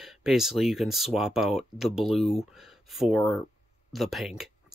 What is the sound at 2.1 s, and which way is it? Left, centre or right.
Speech, left.